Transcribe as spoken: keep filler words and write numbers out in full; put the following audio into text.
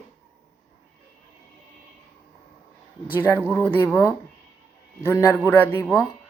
জিরার গুঁড়ো দিব, ধনিয়ার গুঁড়া দিব।